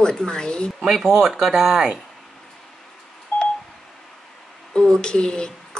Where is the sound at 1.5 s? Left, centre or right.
Centre.